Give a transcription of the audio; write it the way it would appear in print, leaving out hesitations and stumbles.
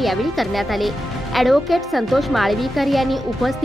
यावेळी करण्यात आले. ॲडव्होकेट संतोष माळवीकर यांनी उपस्थित.